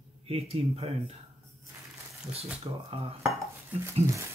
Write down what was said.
£18. This has got a